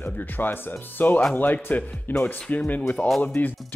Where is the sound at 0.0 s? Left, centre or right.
Left.